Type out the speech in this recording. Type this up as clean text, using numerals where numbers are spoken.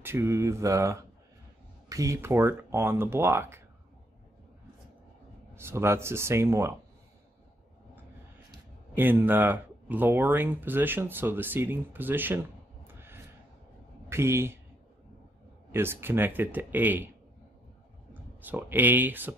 To the P port on the block. So that's the same oil. In the lowering position, so the seating position, P is connected to A. So A